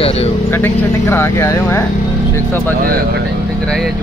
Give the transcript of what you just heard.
कह रहे हो? कटिंग शटिंग करा के आए हो हैं? शेख साहब, आज कटिंग कराई है।